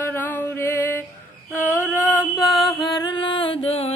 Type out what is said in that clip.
रौरे और बाहर।